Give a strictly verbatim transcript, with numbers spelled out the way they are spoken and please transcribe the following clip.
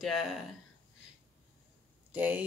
Da, Day.